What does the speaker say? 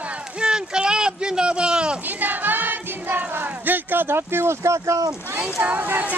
इनकलाब जिंदाबाद। जिंदाबाद जिंदाबाद। जिसका धरती उसका काम। नहीं तो होगा।